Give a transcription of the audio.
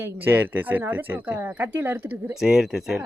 சரி சரி சரி சரி. கத்தியில் அறுத்துட்டு இருக்குது. சரி சரி.